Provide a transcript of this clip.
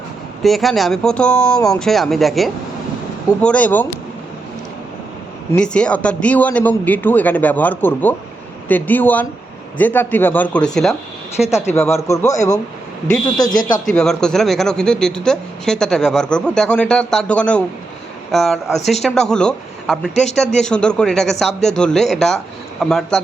তো এখানে আমি প্রথম অংশে আমি দেখে উপরে এবং নিচে অর্থাৎ D1 এবং D2 এখানে ব্যবহার করব। তো D1 যে তারটি ব্যবহার করেছিলাম সেই তারটি ব্যবহার করব এবং D2-তে যে তারটি ব্যবহার করেছিলাম এখানেও কিন্তু D2-তে সেই তারটা ব্যবহার করব। তো এখন এটা তার ঢোকানোর সিস্টেমটা হলো আপনি টেস্টার দিয়ে সুন্দর করে এটাকে চাপ দিয়ে ধরলে এটা আমার তার।